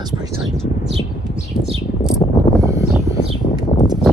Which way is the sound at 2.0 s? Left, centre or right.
Centre.